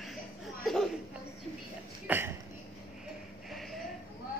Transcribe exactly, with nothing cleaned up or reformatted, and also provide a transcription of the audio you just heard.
This one is supposed to be a two.